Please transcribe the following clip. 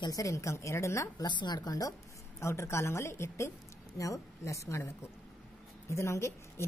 Income ಎರಡನ್ನ plus ಮಾಡಿಕೊಂಡು outer ಕಾಲಮಲ್ಲಿ ಇಟ್ಟು ನಾವು ಲೆಸ್ ಮಾಡಬೇಕು. ಇದು ನಮಗೆ.